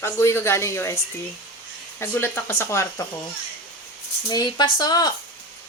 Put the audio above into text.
Pag-uwi ko galing UST, nagulat ako sa kwarto ko. May paso!